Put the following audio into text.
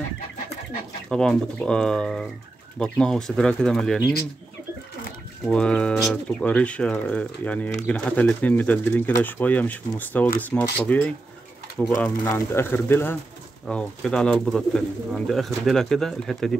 طبعا بتبقى بطنها وصدرها كده مليانين، وتبقى ريشة يعني جناحاتها الاتنين مدلدلين كده شوية، مش في مستوى جسمها الطبيعي. وبقى من عند آخر ديلها اهو كده على البيضة التانية، عند آخر ديلها كده الحتة دي.